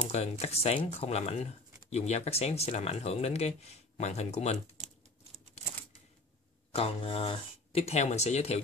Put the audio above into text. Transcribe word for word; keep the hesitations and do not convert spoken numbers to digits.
Không cần cắt xén, không làm ảnh, dùng dao cắt xén sẽ làm ảnh hưởng đến cái màn hình của mình. Còn uh, tiếp theo mình sẽ giới thiệu.